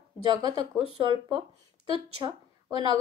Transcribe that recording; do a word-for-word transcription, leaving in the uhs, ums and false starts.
ଜଗତକୁ ସ୍ୱଳ୍ପ, ତୁଚ୍ଛ ଓ।